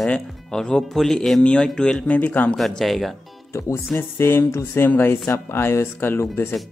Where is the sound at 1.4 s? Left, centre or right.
Left.